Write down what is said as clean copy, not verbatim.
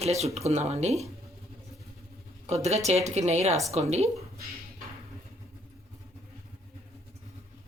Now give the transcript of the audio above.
ఇట్లే చుట్టుకుందామండి. కొద్దిగా చేతికి నెయ్యి రాసుకోండి.